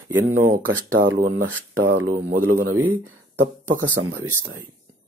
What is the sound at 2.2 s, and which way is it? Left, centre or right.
Speech, right.